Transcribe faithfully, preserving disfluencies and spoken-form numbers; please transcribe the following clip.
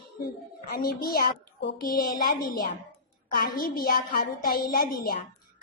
आणि बिया कोकिळेला दिल्या. काही बिया खारुताईला दिल्या.